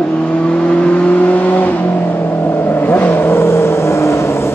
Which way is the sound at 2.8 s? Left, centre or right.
Left.